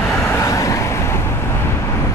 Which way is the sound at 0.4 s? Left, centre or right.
Left.